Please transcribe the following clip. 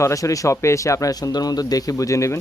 সরাসরি শপে এসে আপনারা সুন্দর মতো দেখে বুঝে নেবেন।